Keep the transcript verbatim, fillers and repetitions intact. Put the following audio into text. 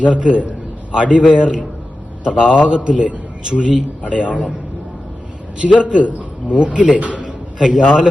ചിലർക്ക് അടിവയറിൽ തടാകത്തിലെ ചുഴി അടയാളം, ചിലർക്ക് മൂക്കിലെ കയ്യാല.